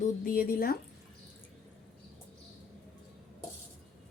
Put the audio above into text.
দুধ দিয়ে দিলাম।